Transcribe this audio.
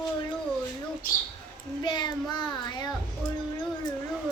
બે માયા.